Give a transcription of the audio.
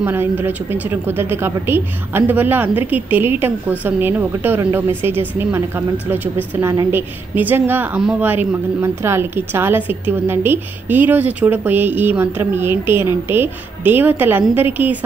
మనం ఇందులో చూపించడం కుదరదు కాబట్టి అందువల్ల అందరికీ తెలియటం కోసం నేను ఒకటో రెండో మెసేజెస్ని మన కమెంట్స్లో చూపిస్తున్నానండి. నిజంగా అమ్మవారి మంత్రాలకి చాలా శక్తి ఉందండి. ఈరోజు చూడబోయే ఈ మంత్రం ఏంటి అని అంటే దేవతలందరికీ.